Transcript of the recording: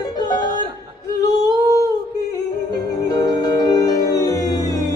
Estar.